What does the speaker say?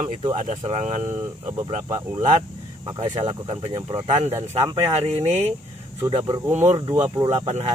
Itu ada serangan beberapa ulat, maka saya lakukan penyemprotan dan sampai hari ini sudah berumur 28 hari.